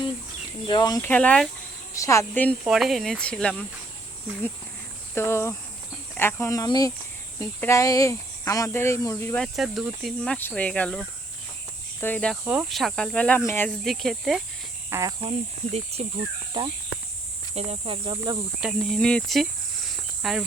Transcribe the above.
রং খেলার 7 দিন পরে এনেছিলাম। তো এখন আমি প্রায় আমাদের এই মুরগির বাচ্চা 2-3 মাস হয়ে গেল। তো এই দেখো সকালবেলা ম্যাচ দি খেতে, আর এখন দিচ্ছি ভুট্টা। এই দেখো এক গামলা ভুট্টা নিয়ে নিয়েছি। আর।